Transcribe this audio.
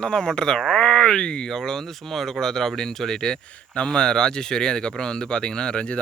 தான் பண்ணுறது, அவளை வந்து சும்மா விடக்கூடாதுடா அப்படின்னு சொல்லிட்டு நம்ம ராஜேஸ்வரி அதுக்கப்புறம் வந்து பார்த்திங்கன்னா ரஞ்சிதா.